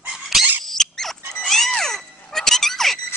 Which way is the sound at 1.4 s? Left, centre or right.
Centre.